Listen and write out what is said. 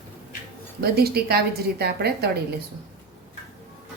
બધી સ્ટીક આવી જ રીતે આપણે તળી લેશું.